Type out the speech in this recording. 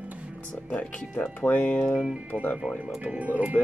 Let's let that keep that playing. Pull that volume up a little bit.